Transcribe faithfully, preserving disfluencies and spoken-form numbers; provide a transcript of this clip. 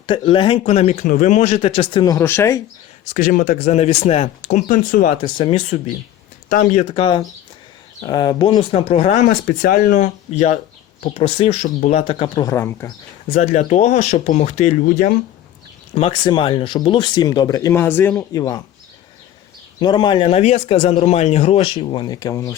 Те- Легенько намікну, ви можете частину грошей, скажімо так, за навісне, компенсувати самі собі. Там є така е, бонусна програма, спеціально я попросив, щоб була така програмка. Задля того, щоб допомогти людям максимально, щоб було всім добре, і магазину, і вам. Нормальна навіска за нормальні гроші, вон яке воно.